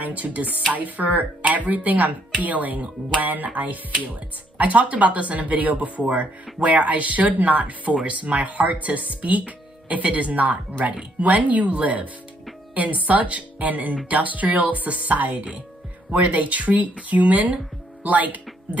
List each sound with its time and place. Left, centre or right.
0.0 s speech: right